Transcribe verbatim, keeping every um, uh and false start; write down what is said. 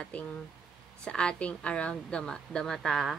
Ating, sa ating around the, the mata.